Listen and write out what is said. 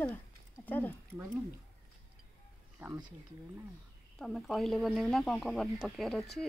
ଆଚାର? ବନେଇବି, କାମ ସରିଯିବ ନା। ତମେ କହିଲେ ବନେଇବି ନା, କ'ଣ କ'ଣ ପକେଇବାର ଅଛି।